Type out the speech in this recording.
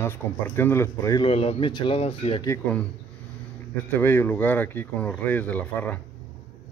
Compartiéndoles por ahí lo de las micheladas y aquí con este bello lugar, aquí con los Reyes de la Farra.